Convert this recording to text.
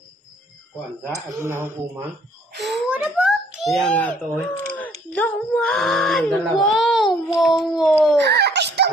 Kuan sa ako na umang. What about Siya nga to eh. The one? Dalawa. Whoa, whoa, whoa.